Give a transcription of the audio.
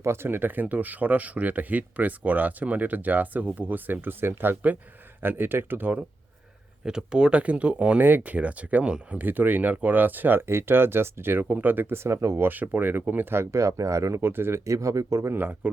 পাচ্ছেন এটা কিন্তু সরাসরি এটা হিট প্রেস করা আছে, মানে এটা যা আছে হুবহু same to same থাকবে। অ্যান্ড এটা একটু ধরো, এটা পুরোটা কিন্তু অনেক ঘের আছে, কেমন, ভিতরে ইনার করা আছে। আর এইটা জাস্ট যেরকমটা দেখতেছেন আপনার ওয়াশের পরে এরকমই থাকবে। আপনি আয়রন করতে চাইলে এভাবে করবেন, না।